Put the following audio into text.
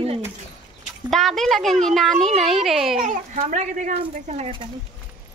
दादी लगेंगी, नानी नहीं रे। हमरा के देखा हम कैसे लगता है।